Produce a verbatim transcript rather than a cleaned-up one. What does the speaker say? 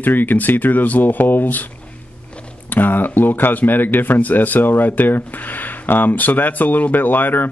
Through, you can see through those little holes. Uh, little cosmetic difference, S L right there. Um, so that's a little bit lighter.